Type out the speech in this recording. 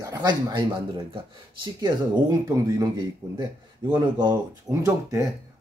여러 가지 많이 만들어요. 그러니까 쉽게 해서 오공병도 이런 게 있고, 근데 이거는 그 옹정 때.